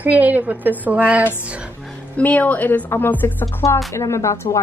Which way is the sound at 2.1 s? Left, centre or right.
Centre.